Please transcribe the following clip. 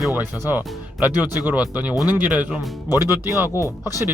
라디오가 있어서 라디오 찍으러 왔더니 오는 길에 좀 머리도 띵하고 확실히.